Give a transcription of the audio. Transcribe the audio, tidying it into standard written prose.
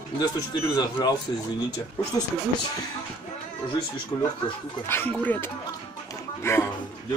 D104 зажрался, извините. Ну что сказать, жизнь слишком легкая штука. Огурец. Да.